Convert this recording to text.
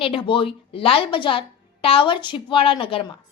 ડભોઈ, લાલ બજાર, ટાવર, છીપવાડા નગરમાં.